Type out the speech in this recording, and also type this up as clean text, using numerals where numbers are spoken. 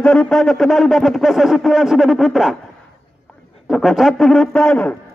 Rupanya kembali dapat dikuasai shooting langsung dari Putra. Cukup cantik rupanya.